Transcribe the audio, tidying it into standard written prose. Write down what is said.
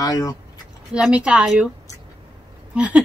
Ayo. Lami kaayo.